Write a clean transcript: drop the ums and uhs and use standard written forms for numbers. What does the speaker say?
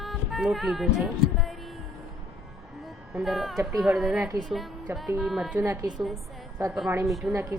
લોટ લીધો છે. અંદર ચપટી હળદર નાખીશું, ચપટી મરચું નાખીશું, સ્વાદ પ્રમાણે મીઠું નાખીશું.